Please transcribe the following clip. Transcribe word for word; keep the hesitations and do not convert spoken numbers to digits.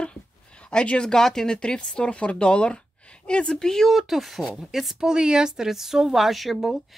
I just got in a thrift store for a dollar. It's beautiful. It's polyester. It's so washable.